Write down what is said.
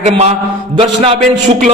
કાર્યક્રમમાં દર્શનાબેન શુક્લ.